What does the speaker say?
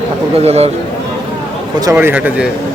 ঠাকুরগাঁও জেলার খোঁচাবাড়ি হাটে যে